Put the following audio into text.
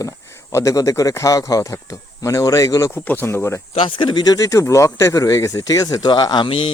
না, অর্ধেক অর্ধেক করে খাওয়া খাওয়া থাকতো, মানে ওরা এগুলো খুব পছন্দ করে। তো আজকের ভিডিওটা একটু ব্লগ টাইপের হয়ে গেছে, ঠিক আছে। তো আমি